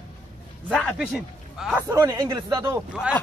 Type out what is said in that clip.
Za a fishin. Hasaro ne English za to.